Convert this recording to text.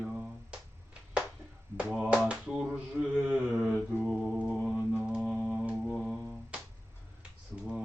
Басуржедонава.